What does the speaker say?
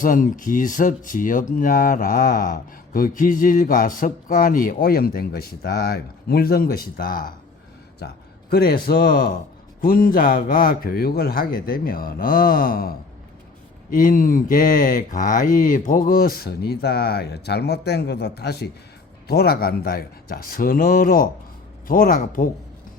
기습지업냐라. 그 기질과 습관이 오염된 것이다. 물든 것이다. 자, 그래서 군자가 교육을 하게 되면은 인계 가이 복어선이다. 잘못된 것도 다시 돌아간다. 자, 선으로 돌아가 복.